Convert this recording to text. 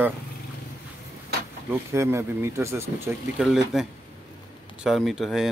Look है। मैं अभी मीटर से इसको चेक भी कर लेते हैं, 4 मीटर है।